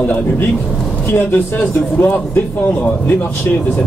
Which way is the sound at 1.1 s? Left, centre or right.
Left.